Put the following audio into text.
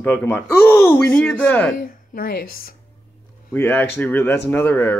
Pokemon. Ooh, we needed that! Nice. We actually really, that's another rare,